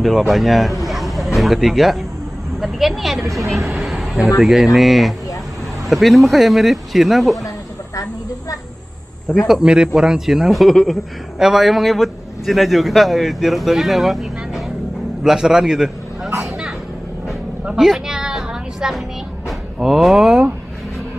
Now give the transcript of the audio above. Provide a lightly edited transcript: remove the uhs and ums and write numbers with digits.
Ambil bapaknya. Yang ketiga? Ketiga ini ada di sini. Yang ketiga ini. Tapi ini mah kayak mirip Cina, Bu. Bertahan hidup lah. Tapi kok mirip orang Cina, Bu? Emang ibu Cina juga? Tuh ini apa? Blasteran gitu. Kalau Cina. Kalau papanya orang Islam ini. Oh.